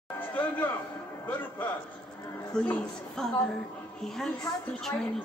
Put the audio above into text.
Stand down! Let her pass. Please, Father, he has the trident.